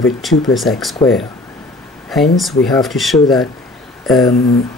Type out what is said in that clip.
2 plus x squared. Hence, we have to show that